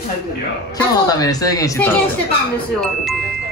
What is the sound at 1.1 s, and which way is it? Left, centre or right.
Speech, centre.